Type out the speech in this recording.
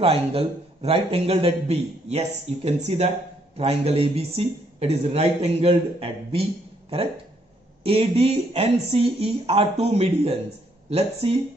Triangle right angled at B. Yes, you can see that triangle ABC, it is right angled at B, correct? AD and CE are two medians. Let's see.